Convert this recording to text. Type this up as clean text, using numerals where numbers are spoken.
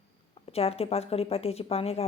4 ते 5 कढीपत्त्याची पाने.